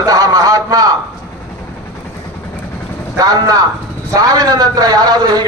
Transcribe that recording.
ಅಂತಹ ಮಹಾತ್ಮ ತನ್ನ ಸಾವಿನ ನಂತರ ಯಾರಾದರೂ ಹೀಗೆ.